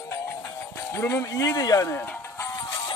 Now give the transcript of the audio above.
Durumum iyiydi yani.